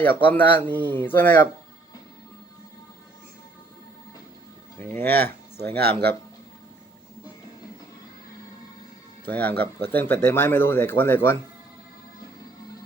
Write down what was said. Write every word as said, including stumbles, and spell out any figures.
อย่าก้มนะนี่สวยไหมครับ นี่สวยงามครับ สวยงามครับก็เต้นเป็ดได้ไหมไม่รู้แต่ก่อนเลยก่อน